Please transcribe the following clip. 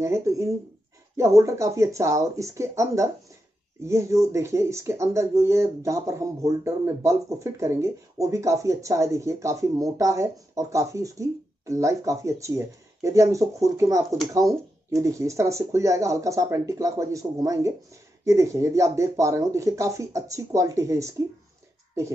हैं। तो यह होल्डर काफ़ी अच्छा है। और इसके अंदर ये जो देखिए, इसके अंदर जो ये जहाँ पर हम होल्डर में बल्ब को फिट करेंगे वो भी काफ़ी अच्छा है। देखिए काफ़ी मोटा है और काफ़ी उसकी लाइफ काफ़ी अच्छी है। यदि हम इसको खोल के मैं आपको दिखाऊं, ये देखिए इस तरह से खुल जाएगा। हल्का सा आप एंटी क्लॉकवाइज इसको घुमाएंगे, ये देखिए यदि आप देख पा रहे हो, देखिए काफ़ी अच्छी क्वालिटी है इसकी। देखिए।